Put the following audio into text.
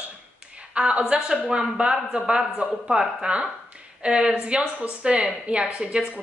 A od zawsze byłam bardzo, bardzo uparta. W związku z tym, jak się dziecku